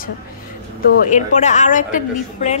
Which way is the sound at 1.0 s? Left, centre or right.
Left.